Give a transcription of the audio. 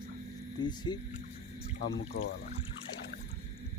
తీసి అమ్ముకోవాలి.